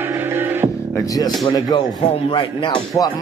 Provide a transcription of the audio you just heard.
I just wanna go home right now. Part.